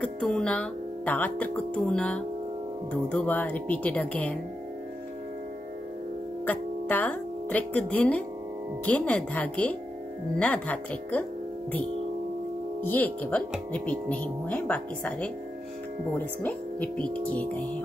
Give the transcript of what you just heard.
तूना तात्रिक तूना, दो दो बार repeated again. कत्ता त्रिक धिन गिन धागे न धात्रिक धी, ये केवल रिपीट नहीं हुए हैं, बाकी सारे बोल इसमें रिपीट किए गए हैं।